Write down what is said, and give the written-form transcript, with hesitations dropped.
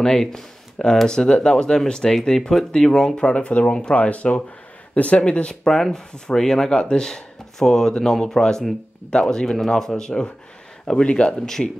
8. So that was their mistake. They put the wrong product for the wrong price. So they sent me this brand for free, and I got this for the normal price, and that was even an offer. So I really got them cheap.